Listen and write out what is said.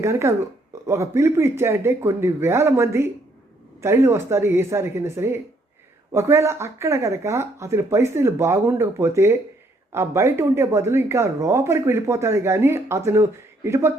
కనుక ఒక పిలుపు ఇచ్చాయంటే కొన్ని వేల మంది తరలి వస్తారు ఏసారికైనా సరే. ఒకవేళ అక్కడ కనుక అతని పరిస్థితులు బాగుండకపోతే ఆ బయట ఉండే బదులు ఇంకా లోపలికి వెళ్ళిపోతాడు. కానీ అతను ఇటుపక్క.